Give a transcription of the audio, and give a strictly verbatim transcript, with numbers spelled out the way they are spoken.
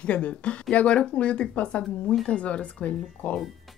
Brincadeira. E agora com o Louis eu tenho passado muitas horas com ele no colo.